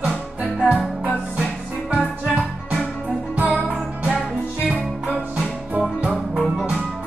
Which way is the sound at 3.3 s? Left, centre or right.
Right.